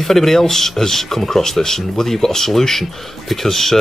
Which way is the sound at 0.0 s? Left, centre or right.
Centre.